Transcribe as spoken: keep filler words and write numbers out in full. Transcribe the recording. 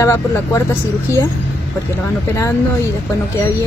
Va por la cuarta cirugía, porque la van operando y después no queda bien.